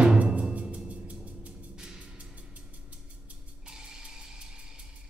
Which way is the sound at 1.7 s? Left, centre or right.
Centre.